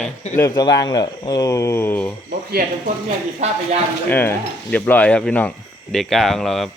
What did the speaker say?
เริ่มสว่างแล้ว โอ้ บ่เครียดทุกคนเมียสิพาไปยาม เออเรียบร้อยครับพี่น้อง เดก้าของเราครับ